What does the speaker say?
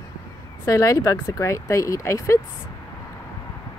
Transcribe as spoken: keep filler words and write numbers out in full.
So ladybugs are great, they eat aphids.